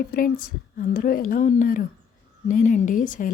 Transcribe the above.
Friends, అందరూ ఎలా ఉన్నారు? నేనండి.